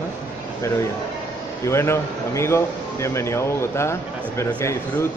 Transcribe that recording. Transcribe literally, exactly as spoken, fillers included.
Pero bien. Y bueno, amigo, bienvenido a Bogotá. Espero que disfrutes.